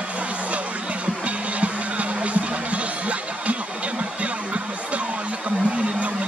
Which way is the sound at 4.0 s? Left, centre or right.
Right.